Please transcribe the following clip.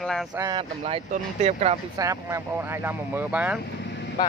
ឡានស្អាតតម្លៃទុនទាបក្រោមទីផ្សារពុកម៉ែបងប្អូនអាចឡើងមកមើលបាន។ បាទ។